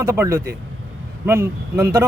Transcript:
पडले होते. मग नंतर.